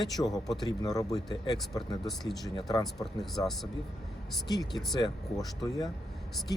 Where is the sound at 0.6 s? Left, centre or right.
Centre.